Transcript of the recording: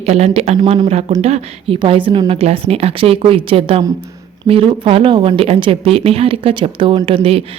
ఎలాంటి అనుమానం రాకుండా ఈ పాయిజన్ ఉన్న గ్లాస్ని అక్షయ్కు ఇచ్చేద్దాం, మీరు ఫాలో అవ్వండి అని చెప్పి నిహారిక చెప్తూ ఉంటుంది.